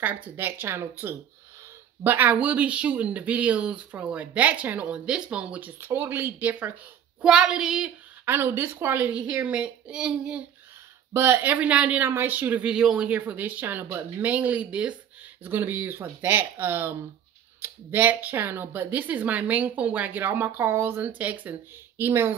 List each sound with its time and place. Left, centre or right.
0.0 s speech: right
7.2 s speech: centre
8.3 s speech: right; by 10.4 s centre
11.1 s speech: right
15.4 s speech: right